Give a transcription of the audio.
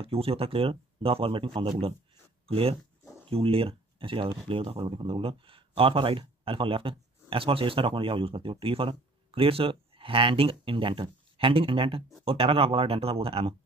Q से होता है clear the formatting from the ruler, clear Q layer, ऐसे याद रखो, clear the formatting from the ruler। R for right, L for left, S for saves the document, ये आप use करते हो। T for creates heading indent, heading indent और paragraph वाला indent था वो था एम।